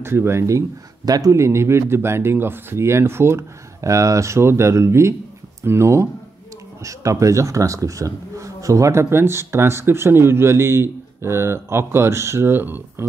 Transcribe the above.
3 binding, that will inhibit the binding of 3 and 4, so there will be no stoppage of transcription. So what happens? Transcription usually occurs.